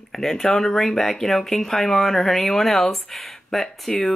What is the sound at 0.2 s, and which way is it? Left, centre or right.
Speech, centre.